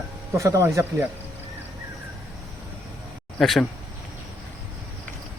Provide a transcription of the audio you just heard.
তোর সাথে আমার হিসাব ক্লিয়ার। অ্যাকশন।